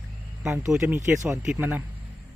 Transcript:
บางตัวจะมีเกสรติดมานำ